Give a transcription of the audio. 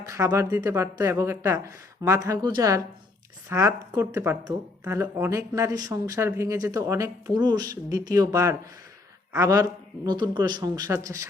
খাবার দিতে পারতো এবং একটা মাথা গোঁজার ছাদ করতে পারতো, তাহলে অনেক নারীর সংসার ভেঙে যেত, অনেক পুরুষ দ্বিতীয়বার আবার নতুন করে সংসার।